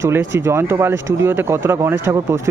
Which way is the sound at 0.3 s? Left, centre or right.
Right.